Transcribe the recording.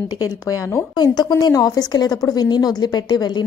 ఇంటికి వెళ్ళిపోయాను. ఇంతకుముందు నేను ఆఫీస్కి వెళ్ళేటప్పుడు విన్నీని వదిలిపెట్టి వెళ్ళి.